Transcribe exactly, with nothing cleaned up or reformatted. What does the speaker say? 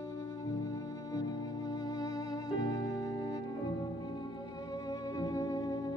(no speech)